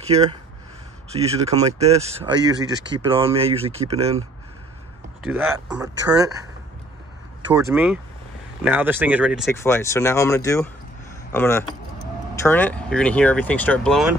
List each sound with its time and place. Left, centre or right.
0.0 s speech: centre
5.2 s speech: centre
7.4 s speech: centre